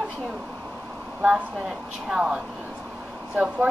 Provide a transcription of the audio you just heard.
A few last minute challenges. So for